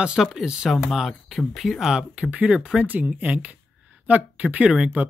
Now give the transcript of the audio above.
Last up is some computer printing ink. Not computer ink, but